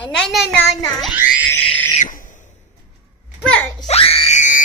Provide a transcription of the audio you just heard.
No, no, no, no. Brush.